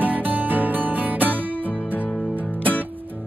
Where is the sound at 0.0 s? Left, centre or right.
Right.